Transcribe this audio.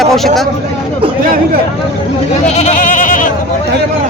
पाहू शकता.